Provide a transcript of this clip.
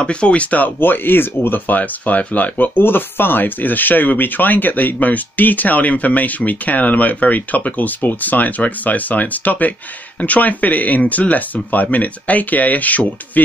Now, before we start, what is All the Fives 5 Live? Well, All the Fives is a show where we try and get the most detailed information we can on a very topical sports science or exercise science topic and try and fit it into less than 5 minutes, aka a short